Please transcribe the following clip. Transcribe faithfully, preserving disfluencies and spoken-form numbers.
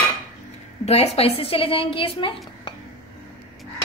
Dry spices चले जाएंगी इसमें।